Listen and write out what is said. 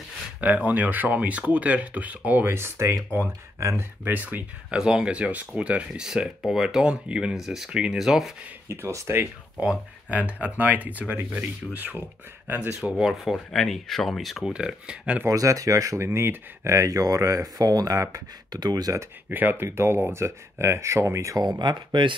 On your Xiaomi scooter to always stay on, and basically as long as your scooter is powered on, even if the screen is off, it will stay on, and at night it's very, very useful. And this will work for any Xiaomi scooter. And for that you actually need your phone app to do that. You have to download the Xiaomi Home app.